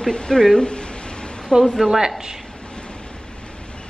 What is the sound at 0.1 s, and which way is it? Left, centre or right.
Speech, left.